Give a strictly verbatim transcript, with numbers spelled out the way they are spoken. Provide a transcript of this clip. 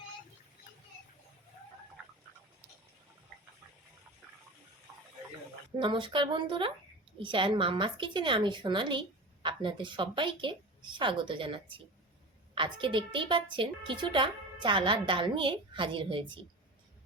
নমস্কার বন্ধুরা, ঈশায়ন মাম্মাস কিচেনে আমি সোনালি আপনাদের সবাইকে স্বাগত জানাচ্ছি। আজকে দেখতেই পাচ্ছেন কিছুটা চাল আর ডাল নিয়ে হাজির হয়েছি।